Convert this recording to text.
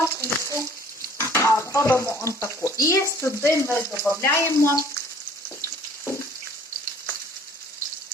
Робимо он таку. І сюди ми додаємо.